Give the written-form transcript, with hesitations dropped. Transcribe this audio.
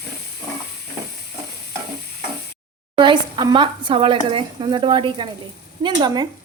Guys, അമ്മ സവാളയൊക്കെ ദേ നന്നായിട്ട് വാടിയിക്കണില്ലേ? ഇനി എന്താ അമ്മേ?